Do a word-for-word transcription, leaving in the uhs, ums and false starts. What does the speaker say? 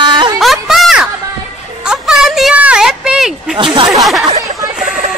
Oppa! Oppa niyo! Epic!